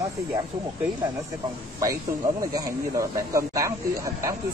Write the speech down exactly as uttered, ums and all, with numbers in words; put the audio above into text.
Nó sẽ giảm xuống một ký là nó sẽ còn bảy tương ứng là chẳng hạn như là bạn cân tám ký thành tám ký.